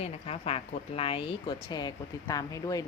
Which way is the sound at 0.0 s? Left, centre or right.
Left.